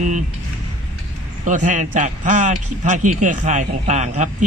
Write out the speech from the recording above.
ตัวแทนจากภาคีเครือข่ายต่างๆครับที่